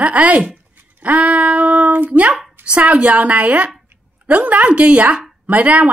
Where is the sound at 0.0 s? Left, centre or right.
Right.